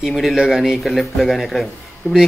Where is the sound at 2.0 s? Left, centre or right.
Left.